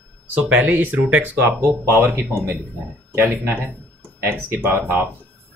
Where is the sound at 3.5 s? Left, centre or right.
Right.